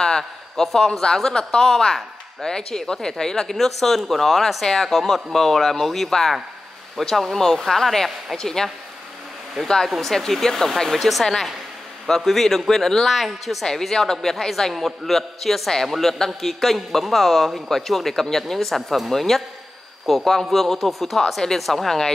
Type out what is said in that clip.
Có form dáng rất là to bản. Đấy, anh chị có thể thấy là cái nước sơn của nó là xe có một màu là màu ghi vàng, một trong những màu khá là đẹp anh chị nhá. Chúng ta hãy cùng xem chi tiết tổng thành với chiếc xe này. Và quý vị đừng quên ấn like, chia sẻ video, đặc biệt hãy dành một lượt chia sẻ, một lượt đăng ký kênh, bấm vào hình quả chuông để cập nhật những sản phẩm mới nhất của Quang Vương ô tô Phú Thọ sẽ lên sóng hàng ngày.